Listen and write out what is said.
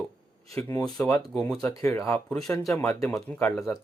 शिगमोत्सवात गोमूचा खेळ हा पुरुषांच्या माध्यमातून काढला जातो.